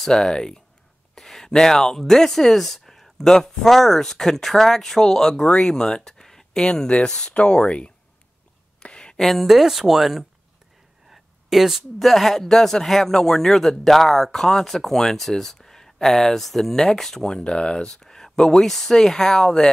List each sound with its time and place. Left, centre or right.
0.0 s speech: centre
1.1 s a sound: centre
1.5 s speech: centre
8.8 s a sound: left
9.2 s speech: centre
11.1 s a sound: centre
12.0 s speech: centre
16.7 s speech: centre
17.4 s speech: left